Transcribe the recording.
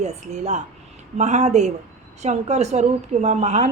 असलेला महादेव, शंकर स्वरूप किंवा महान.